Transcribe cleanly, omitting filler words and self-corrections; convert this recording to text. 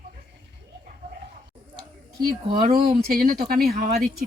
কি গরম, সেই জন্য তোকে আমি হাওয়া দিচ্ছি।